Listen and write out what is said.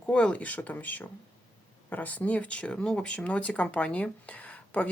Лукойл і що там ще? Роснефть, ну, в общем, на оці компанії.